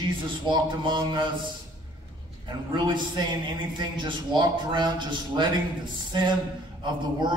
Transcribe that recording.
Jesus walked among us and really saying anything, just walked around, just letting the sin of the world.